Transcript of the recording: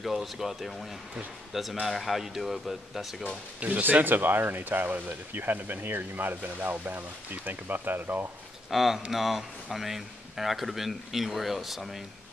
Goal is to go out there and win. Doesn't matter how you do it, but that's the goal. There's a sense of irony, Tyler, that if you hadn't have been here, you might have been at Alabama. Do you think about that at all? No. I mean, I could have been anywhere else. I mean,